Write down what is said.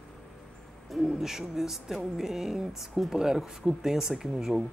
Deixa eu ver se tem alguém. Desculpa, galera, que eu fico tenso aqui no jogo.